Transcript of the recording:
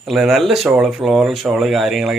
അല്ലേ? നല്ല shawl, floral shawl കാര്യങ്ങളൊക്കെ.